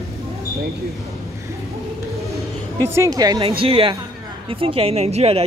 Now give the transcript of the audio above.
Thank you. You think you're in Nigeria? You think you're in Nigeria that